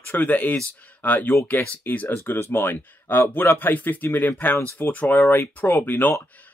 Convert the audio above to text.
True that is, your guess is as good as mine. Would I pay £50 million for Traore? Probably not.